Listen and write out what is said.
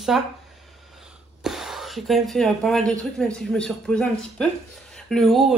Ça, j'ai quand même fait pas mal de trucs, même si je me suis reposée un petit peu. Le haut,